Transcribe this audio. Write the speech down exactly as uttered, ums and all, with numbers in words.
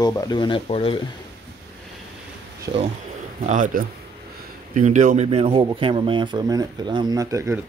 About doing that part of it. So I'll have to, if you can deal with me being a horrible cameraman for a minute, 'cause I'm not that good at